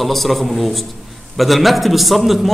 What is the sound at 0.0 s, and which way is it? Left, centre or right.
A man's voice, centre.